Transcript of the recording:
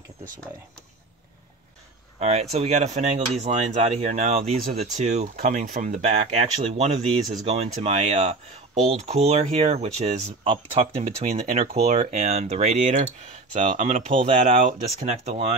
Get this way. Alright, so we got to finagle these lines out of here now. These are the two coming from the back. Actually, one of these is going to my old cooler here, which is up tucked in between the intercooler and the radiator. So I'm going to pull that out, disconnect the line.